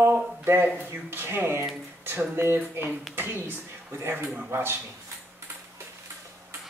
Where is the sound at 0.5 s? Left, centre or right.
Right.